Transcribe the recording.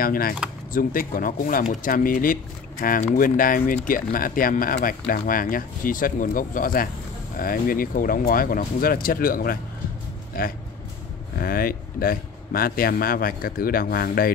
Như này, dung tích của nó cũng là 100 ml, hàng nguyên đai nguyên kiện, mã tem mã vạch đàng hoàng nhá, truy xuất nguồn gốc rõ ràng. Đấy, nguyên cái khâu đóng gói của nó cũng rất là chất lượng các bạn này. Đây. Đấy, đây, mã tem mã vạch các thứ đàng hoàng đầy.